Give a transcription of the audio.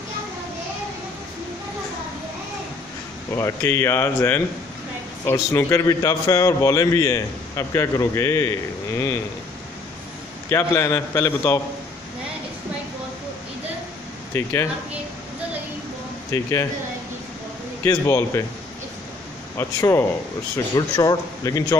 क्या करोगे? मैंने तो स्नूकर लगा दिया है। वाकई यार जैन, और स्नूकर भी टफ है और बॉलें भी हैं, अब क्या करोगे? क्या प्लान है पहले बताओ। मैं इस वाइट बॉल को इधर ठीक है, उधर लगेगी बॉल, ठीक है, किस बॉल पे? अच्छा, it's a good shot, लेकिन।